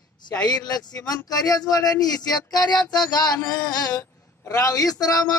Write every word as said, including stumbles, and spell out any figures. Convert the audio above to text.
शाहीर लक्ष्मण करे जोडणी शेतकऱ्याचं गाणं, राव इसरामा.